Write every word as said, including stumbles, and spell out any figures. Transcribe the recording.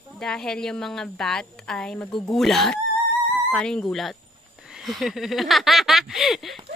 Dahil yung mga bat ay magugulat. Paano yung gulat?